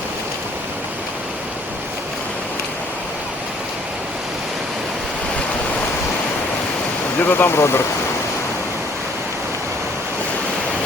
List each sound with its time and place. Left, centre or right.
7.2 s speech: left